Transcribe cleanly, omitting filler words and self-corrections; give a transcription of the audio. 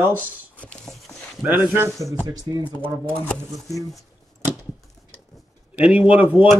Else? Manager? Said the 16s, the one of one, the hitless teams. Any one of one.